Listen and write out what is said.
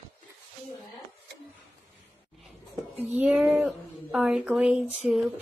You are going to